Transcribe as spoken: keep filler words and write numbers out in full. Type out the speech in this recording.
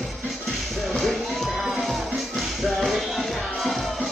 Serena, Serena.